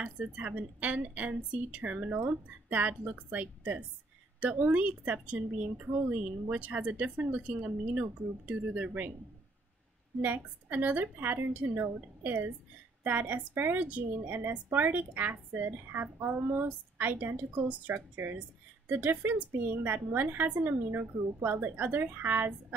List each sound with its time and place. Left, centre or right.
0.0 s a woman's voice: right
10.2 s a woman's voice: right
18.1 s a woman's voice: right